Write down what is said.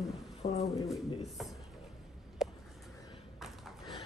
Far away with this.